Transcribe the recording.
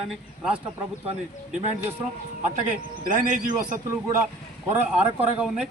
రాష్ట్ర ప్రభుత్వాన్ని డిమాండ్ చేస్తున్నాం. అట్లాగే డ్రైనేజీ వసతులు కూడా అరకొరగా ఉన్నాయి.